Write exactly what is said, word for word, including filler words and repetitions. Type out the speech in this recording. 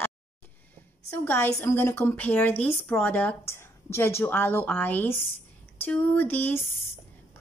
So guys, I'm gonna compare this product, Jeju Aloe Ice, to this